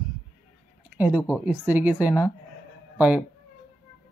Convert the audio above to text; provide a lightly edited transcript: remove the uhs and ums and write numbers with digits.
ये देखो इस तरीके से ना पाइप।